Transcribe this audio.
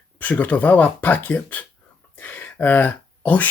Przygotowała pakiet.